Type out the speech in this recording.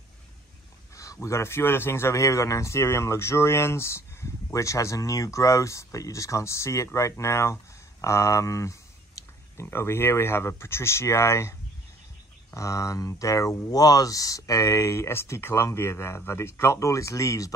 We've got a few other things over here. We've got an Anthurium luxurians, which has a new growth, but you just can't see it right now. I think over here we have a Patriciae, and there was a SP Columbia there, but it's dropped all its leaves.